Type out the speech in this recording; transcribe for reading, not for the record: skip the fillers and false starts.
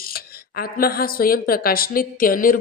आत्मा हा स्वयंप्रकाश, नित्य.